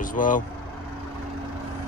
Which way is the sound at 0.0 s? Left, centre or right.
Left.